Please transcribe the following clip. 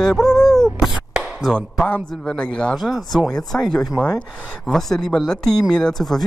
So, und bam, sind wir in der Garage. So, jetzt zeige ich euch mal, was der liebe Latti mir da zur Verfügung